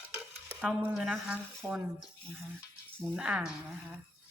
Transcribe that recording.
เอามือนะคะ คนนะคะ หมุนอ่างนะคะ